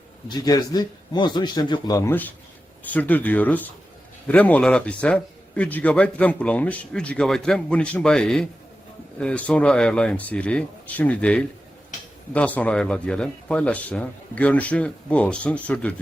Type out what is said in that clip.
GHz'lik Monster işlemci kullanmış. Sürdür diyoruz. RAM olarak ise 3 GB RAM kullanılmış. 3 GB RAM bunun için bayağı iyi. Sonra ayarlayayım Siri. Şimdi değil. Daha sonra ayarla diyelim. Paylaştı. Görünüşü bu olsun. Sürdür.